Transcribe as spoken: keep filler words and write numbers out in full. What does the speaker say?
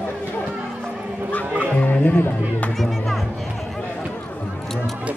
Eh, le medaglie dobbiamo dare.